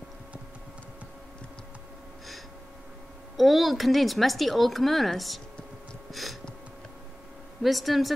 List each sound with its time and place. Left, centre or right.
3.3 s a woman's voice: centre
7.6 s a woman's voice: centre